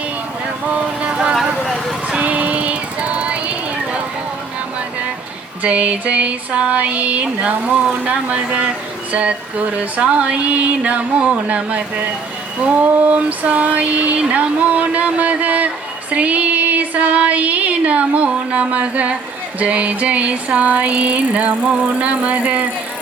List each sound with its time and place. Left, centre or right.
0.7 s vehicle: right
2.0 s music: right
5.6 s female singing: right
16.1 s child singing: right
19.5 s female singing: right